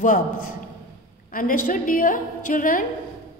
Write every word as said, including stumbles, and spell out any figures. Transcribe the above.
Verbs. Understood, dear children?